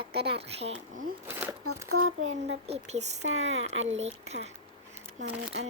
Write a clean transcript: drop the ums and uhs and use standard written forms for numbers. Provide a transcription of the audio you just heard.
กระดาษแข็ง แล้วก็เป็นแบบอิพิซซ่าอันเล็กค่ะ มันอัน